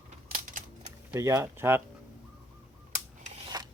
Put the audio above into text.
ระยะชัก